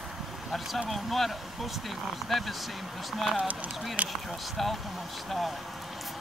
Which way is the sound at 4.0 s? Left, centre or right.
Right.